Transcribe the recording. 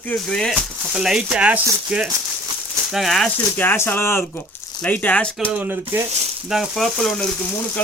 Grey, அப்புறம் light ash இருக்குது. இந்தாங்க ஆஷ் இருக்குது, ஆஷ் அழகாக இருக்கும். Light ash colour ஒன்று இருக்குது. இந்தாங்க பர்பிள் ஒன்று இருக்குது. மூணு.